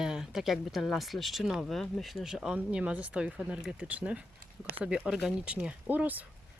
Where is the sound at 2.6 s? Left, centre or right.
Centre.